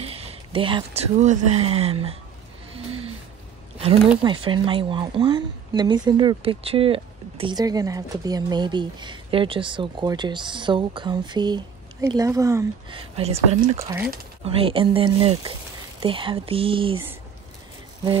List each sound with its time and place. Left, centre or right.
0.0 s speech: centre
2.7 s a sound: centre
4.2 s speech: centre